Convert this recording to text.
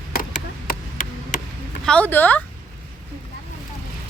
ಹೌದು.